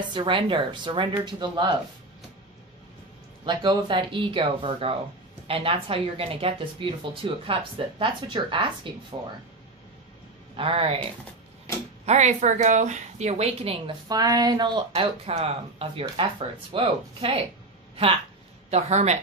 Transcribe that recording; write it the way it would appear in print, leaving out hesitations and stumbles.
Surrender. Surrender to the love. Let go of that ego, Virgo. And that's how you're going to get this beautiful Two of Cups. That's what you're asking for. All right. All right, Virgo, the awakening, the final outcome of your efforts. Whoa, okay. Ha, the Hermit.